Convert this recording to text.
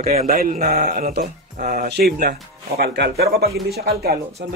Kaya dahil na ano to, shave na o kalkal. Pero kapag hindi siya kalkal, saan ba